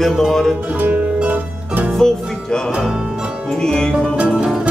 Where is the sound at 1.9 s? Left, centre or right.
Centre.